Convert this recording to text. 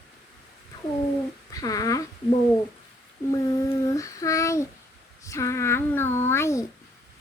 ภูผาโบกมือให้ ช้างน้อย